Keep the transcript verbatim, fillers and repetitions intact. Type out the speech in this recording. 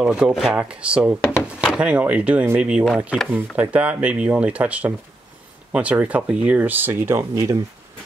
Little GoPak. So depending on what you're doing, maybe you want to keep them like that. Maybe you only touch them once every couple of years, so you don't need them.